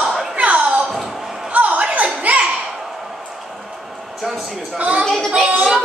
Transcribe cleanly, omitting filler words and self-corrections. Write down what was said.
No! Oh, I didn't like that! John Cena's not here. Okay, the Big Show.